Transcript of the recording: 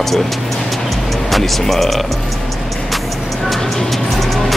I need some.